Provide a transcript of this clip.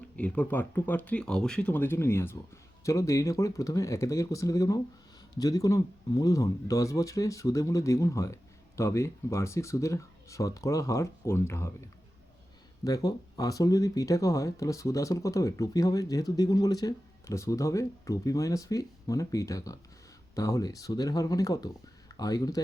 এরপর part 2, part 3 অবশ্যই তোমাদের জন্য নিয়ে আসবো। চলো দেরি না করে প্রথমে একে দাগের কোশ্চেনটা দেখে নাও। যদি কোনো মূলধন 10 বছরে সুদে মূলে দ্বিগুণ হয়, তবে বার্ষিক সুদের শতকরা হার কোনটা হবে? দেখো, আসল যদি পি টাকা হয় তাহলে সুদ আসল কত হবে? 2P হবে, যেহেতু দ্বিগুণ বলেছে, তাহলে সুদ হবে 2P minus P মানে পি টাকা। তাহলে সুদের হার মানে কত? আই গুণিত।